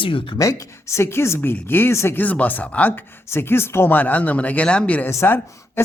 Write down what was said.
Yükmek, 8 bilgi, 8 basamak, 8 tomar anlamına gelen bir eser.